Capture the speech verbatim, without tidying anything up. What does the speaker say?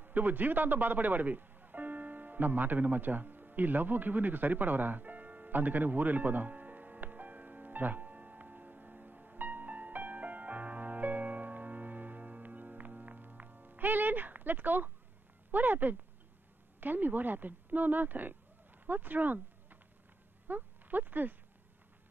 నువ్వు జీవితాంతం బాధపడేవాడివి. నా మాట విను మచ్చా, ఈ లవ్ గివ్ నీకు సరిపడవరా. అందుకని ఊరు వెళ్ళిపోదాం రా. Hey Lynn, let's go. What happened? Tell me what happened. No, nothing. What's wrong? Huh? What's this?